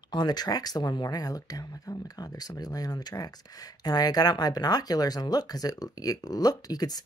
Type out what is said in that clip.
On the tracks the one morning, I looked down, I'm like, oh my God, there's somebody laying on the tracks. And I got out my binoculars and looked, because it looked, you could,